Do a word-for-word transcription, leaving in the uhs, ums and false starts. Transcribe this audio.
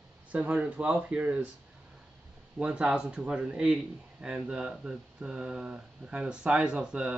seven hundred twelve, here is one thousand two hundred eighty, and the, the, the, the kind of size of the